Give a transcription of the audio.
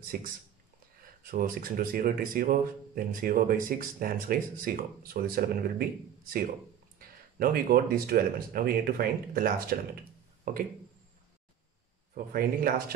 6. So 6 into 0, it is 0, then 0 by 6, the answer is 0. So this element will be 0. Now we got these two elements. Now we need to find the last element. Okay. For finding last